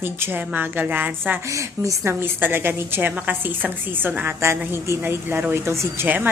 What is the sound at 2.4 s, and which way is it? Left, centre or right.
A woman's voice, right.